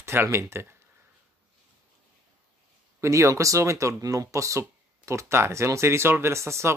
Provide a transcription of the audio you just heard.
Letteralmente. Quindi io in questo momento non posso portare, se non si risolve la stessa.